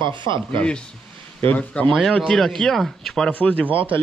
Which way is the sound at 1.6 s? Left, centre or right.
Left.